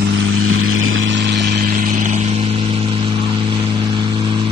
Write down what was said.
(no speech)